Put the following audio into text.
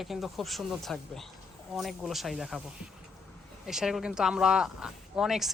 কিন্তু খুব সুন্দর থাকবে। অনেকগুলো শাড়ি দেখাবো। এই শাড়িগুলো কিন্তু আমরা অনেক।